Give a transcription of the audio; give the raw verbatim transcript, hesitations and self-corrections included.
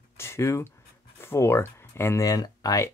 two, four, and then I